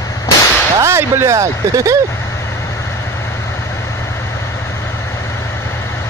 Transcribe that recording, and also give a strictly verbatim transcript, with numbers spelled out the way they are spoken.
Ай, блядь!